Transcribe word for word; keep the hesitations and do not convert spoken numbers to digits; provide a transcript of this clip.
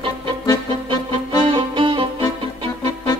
(no speech)